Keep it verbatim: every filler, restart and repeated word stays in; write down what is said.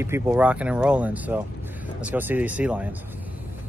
People rocking and rolling. So let's go see these sea lions.